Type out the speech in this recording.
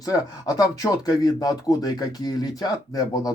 Це, а там чітко видно, откуда и какие летят, небо над.